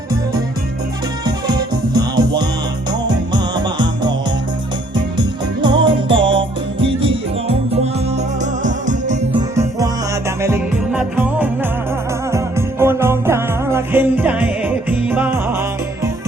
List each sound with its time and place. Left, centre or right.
1.2 s music: centre
5.6 s music: centre
9.6 s music: centre